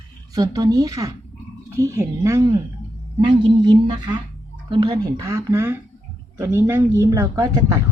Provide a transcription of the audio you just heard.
ส่วนตัวนี้ค่ะ ที่เห็นนั่งยิ้มยิ้มนะคะ เพื่อนๆเห็นภาพนะ ตัวนี้นั่งยิ้มเราก็จะตัด